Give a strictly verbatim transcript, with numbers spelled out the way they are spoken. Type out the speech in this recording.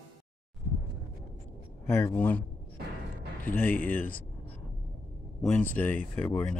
Hi everyone. Today is Wednesday, February